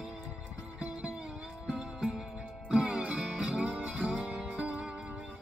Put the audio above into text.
(no speech)